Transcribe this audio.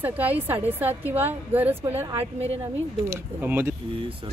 सकाळी 7:30 किंवा गरज पडल्यार 8 मेरेन आमी दवरतले. ही.